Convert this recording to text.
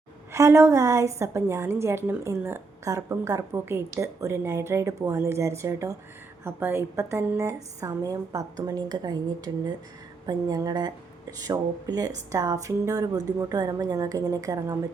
Hello guys, അപ്പം ഞാനും ചേട്ടനും ഇന്ന് കറുപ്പും കറുപ്പും ഒക്കെ ഇട്ട് ഒരു നൈറ്റ് റൈഡ് പോകാമെന്ന് വിചാരിച്ചു കേട്ടോ. അപ്പോൾ ഇപ്പം തന്നെ സമയം 10 മണിയൊക്കെ കഴിഞ്ഞിട്ടുണ്ട്. അപ്പം ഞങ്ങളുടെ ഷോപ്പിൽ സ്റ്റാഫിന്റെ ഒരു ബുദ്ധിമുട്ട് വരുമ്പോൾ ഞങ്ങൾക്ക് ഇങ്ങനെയൊക്കെ ഇറങ്ങാൻ പറ്റും.